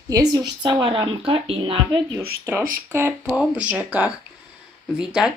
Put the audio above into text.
Jest już cała ramka i nawet już troszkę po brzegach widać.